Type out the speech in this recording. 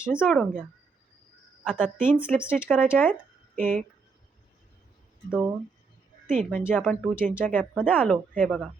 जोडून घ्या. आता 3 स्लिप स्टिच करायचे आहेत. 1, 2, 3, म्हणजे आपण 2 चेनच्या गॅपमध्ये आलो. हे बघा.